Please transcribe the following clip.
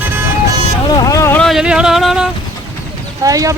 હળો હળો હળો, જલ્દી હળો હળો હળો. આવી.